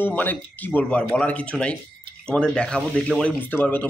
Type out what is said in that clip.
মানে কি বলবো আর বলার কিছু নাই, তোমাদের দেখাবো, দেখলে পরেই বুঝতে পারবে।